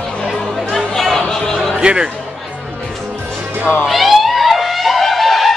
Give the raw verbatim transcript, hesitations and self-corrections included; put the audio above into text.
Get her. Oh.